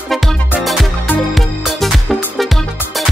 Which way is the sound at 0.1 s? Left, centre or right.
Centre.